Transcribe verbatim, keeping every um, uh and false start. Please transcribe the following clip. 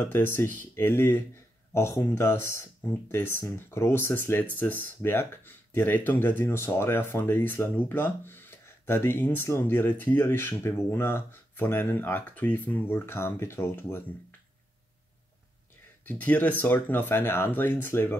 Sich Ellie auch um das, um dessen großes letztes Werk, die Rettung der Dinosaurier von der Isla Nublar, da die Insel und ihre tierischen Bewohner von einem aktiven Vulkan bedroht wurden. Die Tiere sollten auf eine andere Insel.